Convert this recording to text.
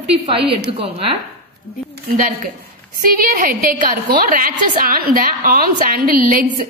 55 எடுத்துக்கோங்க. இந்த இருக்கு. சிவியர் ஹெட்டேக்கா இருக்கும். Rashes on the arms and legs.